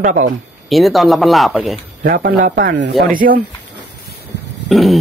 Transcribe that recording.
Berapa, Om? Ini tahun 88 kayak. 88. Ya. Kondisi, Om?